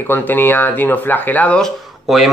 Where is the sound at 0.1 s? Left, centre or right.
Left.